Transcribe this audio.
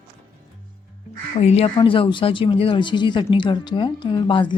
पहिली आपण जवसाची म्हणजे अळशीची चटणी करतो आहे. तर भाजले.